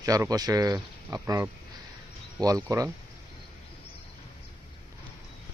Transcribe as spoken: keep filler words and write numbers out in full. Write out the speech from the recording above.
চারপাশে আপনার ওয়াল করা।